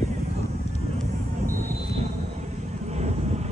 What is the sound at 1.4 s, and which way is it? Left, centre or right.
Vehicle, right.